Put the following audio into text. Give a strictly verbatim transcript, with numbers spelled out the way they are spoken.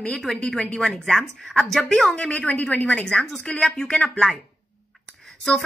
May twenty twenty one exams. अब जब भी होंगे May twenty twenty one exams, उसके लिए आप you can apply. So.